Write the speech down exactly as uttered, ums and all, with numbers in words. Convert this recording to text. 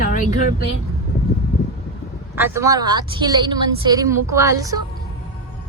ઘર પે. આ તમારો હાથી લઈને મને શેરી મૂકવા હાલશો?